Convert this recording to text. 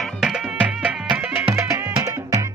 (no speech)